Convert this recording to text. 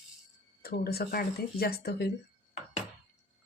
थोडंसं काढते, जास्त होईल.